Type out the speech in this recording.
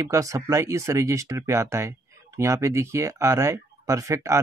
का सप्लाई इस रजिस्टर पे आता है। तो यहाँ पे देखिए आ रहा है, परफेक्ट आ।